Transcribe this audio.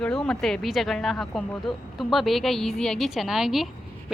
ಮತ್ತು ಬೀಜಗಳನ್ನ ಹಾಕ್ಕೊಬೋದು. ತುಂಬ ಬೇಗ ಈಸಿಯಾಗಿ ಚೆನ್ನಾಗಿ.